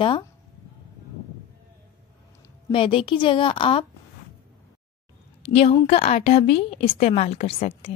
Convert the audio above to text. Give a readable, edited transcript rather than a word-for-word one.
मैदे की जगह आप गेहूं का आटा भी इस्तेमाल कर सकते हैं।